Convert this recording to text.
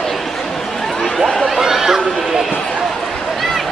We've got the first bird of the day.